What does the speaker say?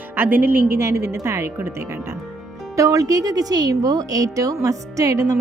അതിന്റെ ലിങ്ക് ഞാൻ ഇതിന്റെ താഴെ കൊടുത്തേക്കാം കേട്ടോ. ടോൾ കേക്കൊക്കെ ചെയ്യുമ്പോൾ ഏറ്റവും മസ്റ്റായിട്ട് നമ്മൾ